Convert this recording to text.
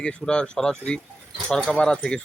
সরাসরি সরকারপাড়া থেকে।